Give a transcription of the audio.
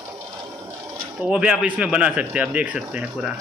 तो वो भी आप इसमें बना सकते हैं, आप देख सकते हैं पूरा।